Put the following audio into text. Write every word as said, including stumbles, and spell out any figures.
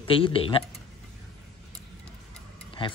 Ký điện á.